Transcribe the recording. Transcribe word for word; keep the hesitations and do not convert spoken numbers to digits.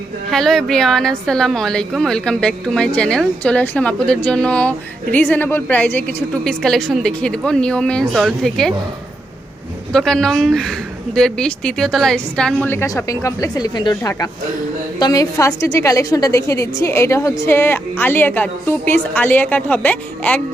Hello everyone, আসসালামু আলাইকুম, welcome back to my channel. চলে আসলাম আপুদের জন্য রিজনেবল প্রাইজে কিছু two piece collection দেখিয়ে দেবো নিয়মের হল থেকে, দোকান নং দুয়ের বিশ, তৃতীয় তলা, eastern Mallika shopping complex, elephant road, Dhaka. তো আমি ফার্স্টে যে কালেকশনটা দেখিয়ে দিচ্ছি, এটা হচ্ছে আলিয়া কাট, টু পিস আলিয়া কাট হবে। এক।